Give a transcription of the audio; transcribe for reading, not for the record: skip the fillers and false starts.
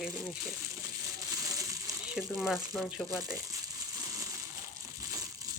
জিনিসের, শুধু মাছ মাংস বাদে।